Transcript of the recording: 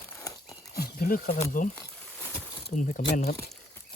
ลึกครับท่านผู้ชม ตุ้มให้กับแม่นครับ